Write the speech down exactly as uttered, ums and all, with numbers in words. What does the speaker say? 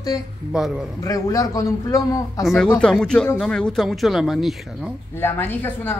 Bárbaro. Regular con un plomo. No me gusta mucho, no me gusta mucho la manija, ¿no? La manija es una